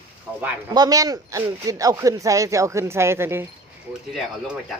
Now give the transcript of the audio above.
เข้าบ้านครับ บ่แม่นอันสิเอาขึ้นใส่ สิเอาขึ้นใส่ซั่นดิ โอ้ ที่แรกเอาลงมาจาก